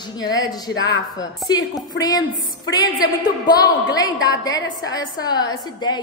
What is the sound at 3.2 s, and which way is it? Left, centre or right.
Speech, centre.